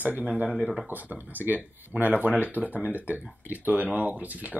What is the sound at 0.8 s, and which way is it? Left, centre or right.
Speech, right.